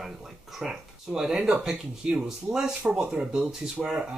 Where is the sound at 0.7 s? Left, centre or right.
Centre.